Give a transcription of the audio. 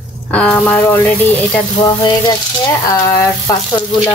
আমার অলরেডি এটা ধোয়া হয়ে গেছে, আর পাথরগুলো।